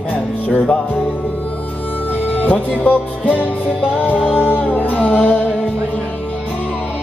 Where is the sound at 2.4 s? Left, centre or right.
Left.